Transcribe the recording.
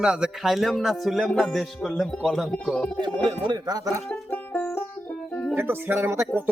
না যে খাইলাম না ছুলাম না দেশ করলাম কলঙ্ক। মনে মনে দাঁড়া দাঁড়া, একটা স্যারের মাথায় কত।